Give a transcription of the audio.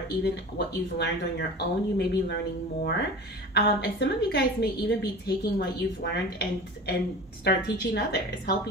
Even what you've learned on your own, you may be learning more. And some of you guys may even be taking what you've learned and start teaching others, helping.